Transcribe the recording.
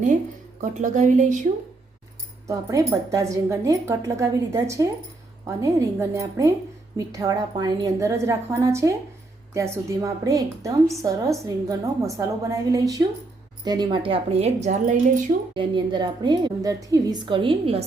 Cut લગાવી લઈશું. તો આપણે બધા જ રીંગણને કટ લગાવી લીધા છે અને રીંગણને આપણે મીઠાવાળા પાણીની અંદર જ રાખવાના છે. ત્યાં સુધીમાં આપણે એકદમ સરસ રીંગણનો મસાલો બનાવી લઈશું. તેની માટે આપણે એક જાર લઈ લઈશું. તેની અંદર આપણે 15થી 20 કળી લસણ.